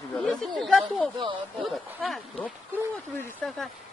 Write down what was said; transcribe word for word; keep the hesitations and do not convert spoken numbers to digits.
Если ты готов. Да, да. Вот, а, крот вылез, ага.